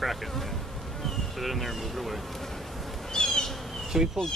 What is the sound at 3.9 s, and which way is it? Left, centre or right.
Speech, centre.